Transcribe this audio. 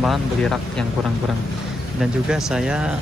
Beli rak yang kurang-kurang. Dan juga saya